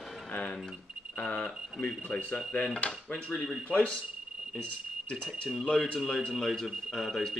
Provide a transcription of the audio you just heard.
And move it closer. Then when it's really, really close, it's detecting loads and loads and loads of those.